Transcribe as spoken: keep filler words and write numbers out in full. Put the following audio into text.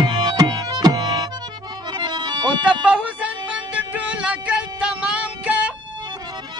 او ته په حسن باندې ټول عقل تمام کا.